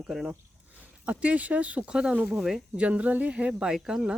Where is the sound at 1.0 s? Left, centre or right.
Right.